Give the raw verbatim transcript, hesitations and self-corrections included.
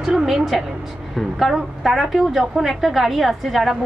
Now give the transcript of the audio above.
ছিল main challenge, কারণ তারা কেউ যখন একটা গাড়ি আসছে যারা।